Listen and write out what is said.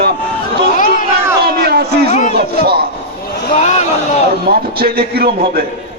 তোর জন্যই তো আমি আজিজুল গাফফার। আর মাপ চাইলে কিরম হবে?